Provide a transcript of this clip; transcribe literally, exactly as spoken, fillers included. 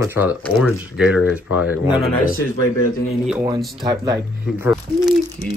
I'm gonna try the orange Gatorade is probably one. No, no, no. This shit is way better than any orange type. Like.